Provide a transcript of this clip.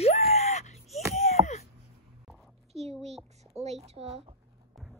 Yeah! Yeah! Few weeks later.